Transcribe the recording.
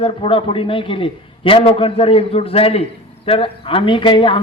जर फोडाफोडी नाही केली, या लोकांनी जर एकजूट झाली तर आम्ही काही.